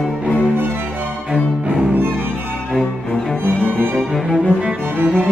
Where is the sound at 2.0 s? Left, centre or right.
Right.